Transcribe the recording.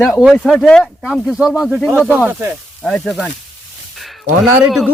ওই সাইডে কাম কি চলবান ঠিক মতো? আচ্ছা তাই ওনার একটু।